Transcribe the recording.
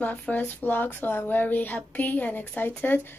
My first vlog, so I'm very happy and excited.